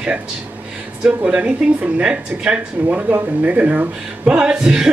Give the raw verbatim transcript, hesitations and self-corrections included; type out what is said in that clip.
Ketch. Still called anything from neck to kek to Wanagog and nigga now, but.